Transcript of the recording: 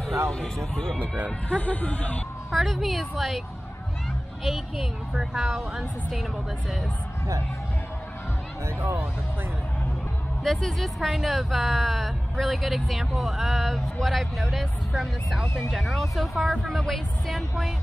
No, there's no food on the ground. Part of me is aching for how unsustainable this is. Yes. Like, oh, the planet. This is just kind of a really good example of what I've noticed from the South in general so far from a waste standpoint.